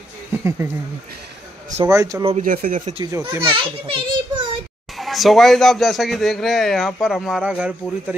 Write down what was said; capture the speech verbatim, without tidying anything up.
So guys चलो अभी जैसे जैसे चीज़ें होती है मैं आपको दिखाता हूँ। सो गाइस आप जैसा कि देख रहे हैं यहाँ पर हमारा घर पूरी तरीके।